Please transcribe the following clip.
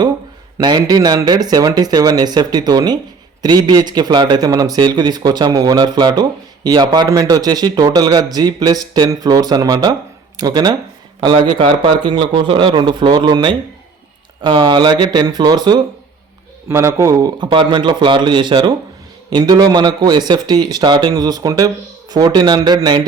1977 ఎస్ఎఫ్టీతోని 3 BHK flat అయితే మనం సేల్కు తీసుకొచ్చాము, ఓనర్ ఫ్లాటు. ఈ అపార్ట్మెంట్ వచ్చేసి టోటల్గా G+10 floors అనమాట, ఓకేనా? అలాగే కార్ పార్కింగ్లో కూడా రెండు ఫ్లోర్లు ఉన్నాయి. అలాగే 10 ఫ్లోర్స్ మనకు అపార్ట్మెంట్లో ఫ్లాట్లు చేశారు. ఇందులో మనకు ఎస్ఎఫ్టీ స్టార్టింగ్ చూసుకుంటే 1490.